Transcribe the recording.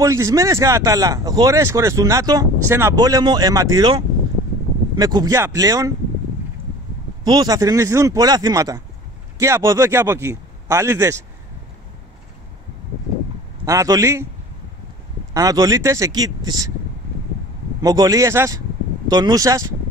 Πολιτισμένες κατά τα άλλα χώρες, χώρες του ΝΑΤΟ, σε έναν πόλεμο αιματηρό, με κουμπιά πλέον, που θα θρηνηθούν πολλά θύματα. Και από εδώ και από εκεί. Αλήτες Ανατολή, Ανατολίτες εκεί της Μογγολίας σας, το νου σας.